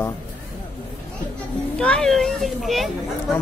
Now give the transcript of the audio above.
தோல் உறிஞ்சிருக்கு.